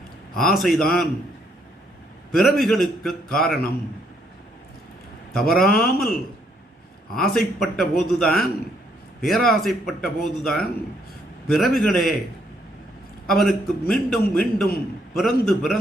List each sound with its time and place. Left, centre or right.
0.3 s speech: centre
2.3 s speech: centre
5.3 s speech: centre
5.8 s speech: left
7.1 s speech: centre
13.2 s speech: centre